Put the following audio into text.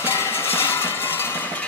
(no speech)